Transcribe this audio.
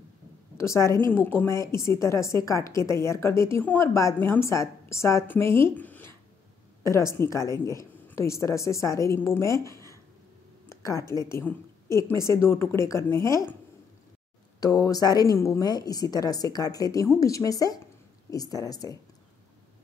तो सारे नींबू को मैं इसी तरह से काट के तैयार कर देती हूँ और बाद में हम साथ साथ में ही रस निकालेंगे। तो इस तरह से सारे नींबू मैं काट लेती हूँ, एक में से दो टुकड़े करने हैं। तो सारे नींबू मैं इसी तरह से काट लेती हूँ बीच में से, इस तरह से।